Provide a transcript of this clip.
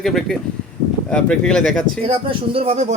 প্র্যাকটিক্যালে দেখাচ্ছি। এটা আপনার সুন্দরভাবে।